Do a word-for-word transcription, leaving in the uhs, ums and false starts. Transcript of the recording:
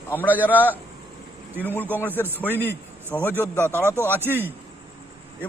আমরা যারা তৃণমূল কংগ্রেসের সৈনিক, সহযোদ্ধা, তারা তো আছেই।